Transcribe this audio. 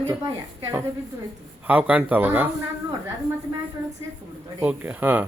ನನಗೆ ಭಯ, ಕೆಳಗೆ ಬಿದ್ದು ಹೋಯ್ತು. ಹಾವು ಕಾಣ್ತಾ ಅವಾಗ? ಹಾವು ನಾನು ನೋಡ್ದೆ, ಅದು ಮತ್ತೆ ಮ್ಯಾಟ್ ಒಳಗೆ ಸೇರ್ಕೊಂಡ್ಬಿಡ್ತು ಅಡಿಗೆ. ಓಕೆ, ಹಾಂ.